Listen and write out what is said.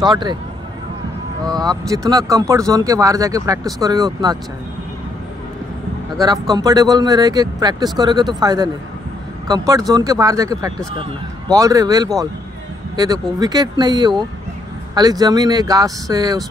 Shot रे। आप जितना कंफर्ट जोन के बाहर जाके प्रैक्टिस करोगे उतना अच्छा है। अगर आप कंफर्टेबल में रह के प्रैक्टिस करोगे तो फ़ायदा नहीं, कंफर्ट जोन के बाहर जाके प्रैक्टिस करना है। बॉल रे, वेल बॉल, ये देखो विकेट नहीं है वो, खाली ज़मीन है, घास है उस।